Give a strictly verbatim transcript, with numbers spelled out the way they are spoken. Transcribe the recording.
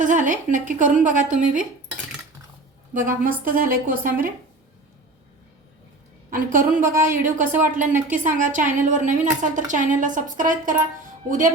झाले, नक्की करून बघा तुम्ही बी. बघा, मस्त झाले कोसांबीर आणि करून बघा. व्हिडिओ कसं वाटलं नक्की सांगा. चॅनलवर नवीन असाल तर चॅनलला सबस्क्राईब करा. उद्या.